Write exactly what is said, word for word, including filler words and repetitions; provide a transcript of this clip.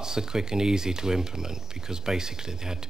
So quick and easy to implement because basically they had to